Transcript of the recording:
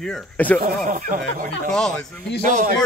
Here. So, when you call, I said, He's